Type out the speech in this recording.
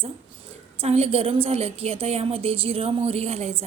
चांगलं गरम झालं की आता यामध्ये जिरं मोहरी घालायचं.